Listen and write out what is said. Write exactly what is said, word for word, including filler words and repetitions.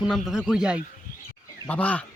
নাম তাতে কই যাই বাবা।